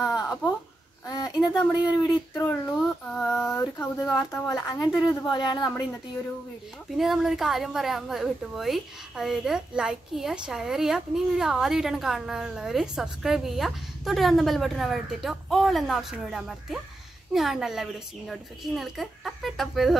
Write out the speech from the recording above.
അപ്പോൾ ഇന്നത്തെ നമ്മുടെ ഈ ഒരു വീഡിയോ ഇത്രേ ഉള്ളൂ. ഒരു കൗതുക വാർത്ത പോലെ അങ്ങനത്തെ ഒരു ഇതുപോലെയാണ് നമ്മുടെ ഇന്നത്തെ ഈ ഒരു വീഡിയോ. പിന്നെ നമ്മളൊരു കാര്യം പറയാൻ വിട്ടുപോയി, അതായത് ലൈക്ക് ചെയ്യുക, ഷെയർ ചെയ്യുക. പിന്നെ ഈ വീഡിയോ ആദ്യമായിട്ടാണ് കാണുന്നുള്ളവർ സബ്സ്ക്രൈബ് ചെയ്യുക. തൊട്ട് കാണുന്ന ബെൽ ബട്ടൺ അമർത്തിയിട്ട് ഓൾ എന്ന ഓപ്ഷൻ കൂടെ അമർത്തിയ ഞാൻ എല്ലാ വീഡിയോസിന്റെ നോട്ടിഫിക്കേഷൻ നിങ്ങൾക്ക് ടപ്പേ ടപ്പ് ചെയ്ത്.